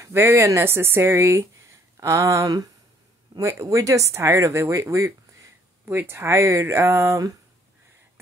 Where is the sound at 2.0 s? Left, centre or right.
Right.